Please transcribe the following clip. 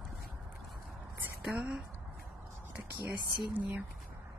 Цвета такие осенние.